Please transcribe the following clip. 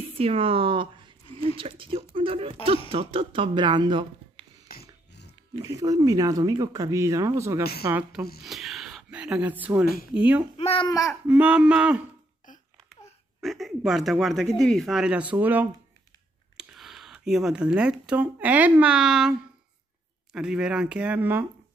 Bellissimo. Cioè, tutto, tutto Brando. Che ho combinato? Mica ho capito, non lo so che ha fatto. Beh, ragazzuole, io... Mamma! Mamma! Guarda, guarda, che devi fare da solo? Io vado a letto. Emma! Arriverà anche Emma.